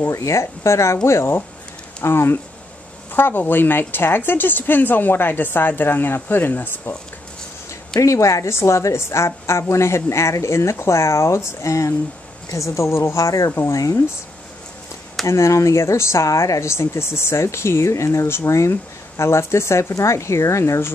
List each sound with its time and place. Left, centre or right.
0.1 s speech: left
2.0 s speech: left
3.1 s a woman's voice: left
8.0 s speech: left
15.2 s speech: left